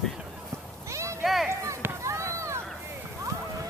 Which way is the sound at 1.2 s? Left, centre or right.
Centre.